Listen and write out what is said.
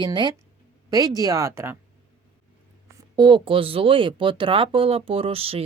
Кабінет педіатра. В око Зої потрапила порошина.